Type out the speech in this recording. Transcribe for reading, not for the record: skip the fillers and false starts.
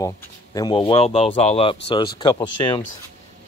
Then we'll weld those all up. So there's a couple shims.